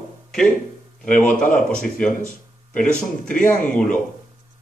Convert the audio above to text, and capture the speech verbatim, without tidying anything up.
que rebota las posiciones, pero es un triángulo.